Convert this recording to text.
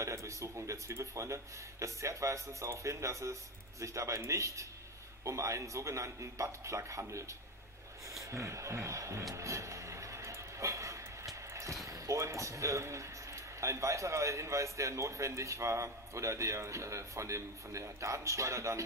Bei der Durchsuchung der Zwiebelfreunde. Das CERT weist uns darauf hin, dass es sich dabei nicht um einen sogenannten Buttplug handelt. Und ein weiterer Hinweis, der notwendig war oder der von der Datenschleuder dann